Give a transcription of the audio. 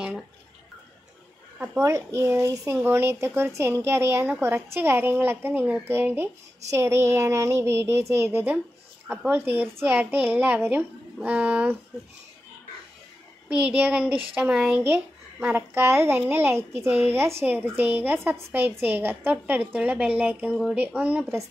അപ്പോൾ ഈ സിങ്കോണിയത്തെക്കുറിച്ച് എനിക്കറിയാവുന്ന കുറച്ച് കാര്യങ്ങളൊക്കെ നിങ്ങൾക്ക് വേണ്ടി ഷെയർ ചെയ്യാനാണ് ഈ വീഡിയോ ചെയ്തത്. അപ്പോൾ തീർച്ചയായിട്ടും എല്ലാവരും വീഡിയോ കണ്ട് ഇഷ്ടമായെങ്കിൽ മറക്കാതെ തന്നെ ലൈക്ക് ചെയ്യുക, ഷെയർ ചെയ്യുക, സബ്സ്ക്രൈബ് ചെയ്യുക. തൊട്ടടുത്തുള്ള ബെല്ലൈക്കൺ കൂടി ഒന്ന് പ്രസ്.